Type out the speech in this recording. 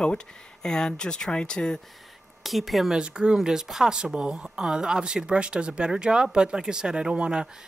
Coat and just trying to keep him as groomed as possible. Obviously the brush does a better job, but like I said, I don't want to